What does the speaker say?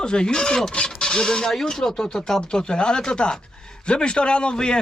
Że jutro, żebym ja jutro to tam, to, ale to tak, żebyś to rano wyjechał.